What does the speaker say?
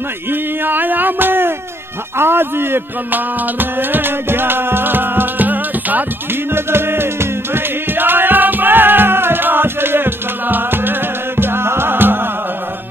नहीं आया मैं आज एकला रह गया, साथी नजर नहीं आया मैं आज एकला रह गया।